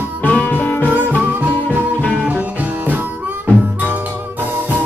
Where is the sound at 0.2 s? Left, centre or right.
Left.